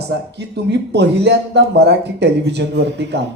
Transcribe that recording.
असा की तुम्ही पहिल्यांदा मराठी टेलिव्हिजनवरती काम.